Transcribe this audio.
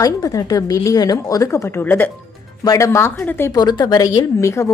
58 மில்லியனும் ஒதுக்கப்பட்டுள்ளது. வட மாகாணத்தை பொறுத்தவரையில் மிகவும்